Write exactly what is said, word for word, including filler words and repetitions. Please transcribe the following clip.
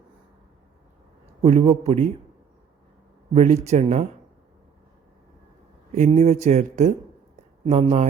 ഉലുവപ്പൊടി, വെളിച്ചെണ്ണ എന്നിവ ചേർത്ത് നന്നായി.